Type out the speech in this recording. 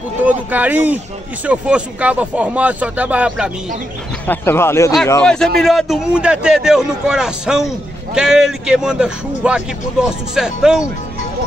Com todo carinho, e se eu fosse um cabo formado, só trabalhava pra mim. Valeu, Djalma. A coisa melhor do mundo é ter Deus no coração, que é Ele que manda chuva aqui pro nosso sertão.